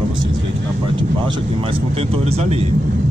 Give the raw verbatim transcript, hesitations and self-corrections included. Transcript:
Pra vocês verem aqui na parte de baixo, tem mais contentores ali.